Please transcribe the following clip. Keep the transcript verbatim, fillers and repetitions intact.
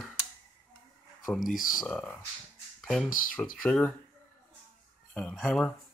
From these uh, pins for the trigger and hammer.